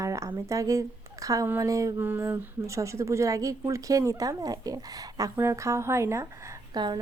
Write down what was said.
আর আমি তো আগে মানে সরস্বতী পুজোর আগেই কুল খেয়ে নিতাম, এখন আর খাওয়া হয় না, কারণ।